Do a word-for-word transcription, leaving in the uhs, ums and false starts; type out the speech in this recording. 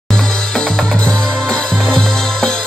(no speech)